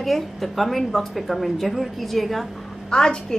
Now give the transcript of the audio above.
लगे तो comment box पे कमेंट जरूर कीजिएगा। आज के।